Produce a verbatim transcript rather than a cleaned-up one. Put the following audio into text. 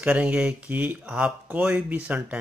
करेंगे कि आप कोई भी सेंटेंस।